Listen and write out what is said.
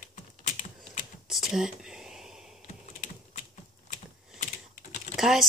Let's do it. Guys,